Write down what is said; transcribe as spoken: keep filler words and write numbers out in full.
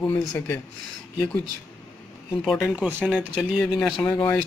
को मिल सके। ये कुछ इंपॉर्टेंट क्वेश्चन है, तो चलिए बिना समय गंवाए।